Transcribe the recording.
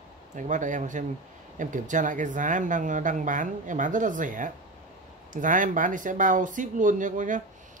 Đây các bác đợi em xem, em kiểm tra lại cái giá em đang bán, em bán rất là rẻ. Giá em bán thì sẽ bao ship luôn nha các bác nhé.